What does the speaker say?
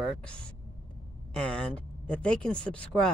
Works and that they can subscribe.